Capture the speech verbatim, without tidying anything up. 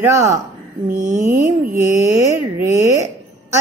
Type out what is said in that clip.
रा, मीम ये रे।